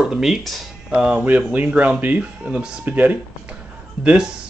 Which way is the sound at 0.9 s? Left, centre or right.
Centre.